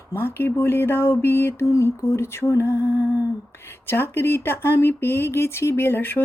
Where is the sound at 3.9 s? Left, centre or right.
Left.